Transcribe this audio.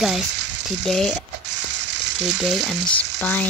Guys, today I'm spying.